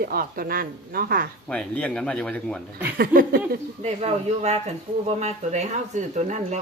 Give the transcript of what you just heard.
สิออกตัวนั้นเนาะค่ะ ไม่เลี่ยงกันมาจากว่าจะงวนเลย ได้เว้าอยู่ว่าคันปู่บ่มักตัวใดเฮาซื้อตัวนั้นแล้ว